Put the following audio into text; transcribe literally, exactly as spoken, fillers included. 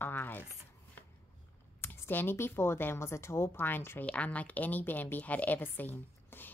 Eyes. Standing before them was a tall pine tree unlike any Bambi had ever seen.